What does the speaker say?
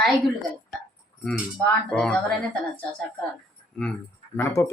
రాయగుళ్ళు కలుపుతా, బాగుంటుంది. ఎవరైనా తినచ్చు ఆ చక్రాలు. మినపప్పు.